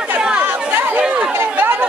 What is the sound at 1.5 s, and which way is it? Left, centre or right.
Chatter, right.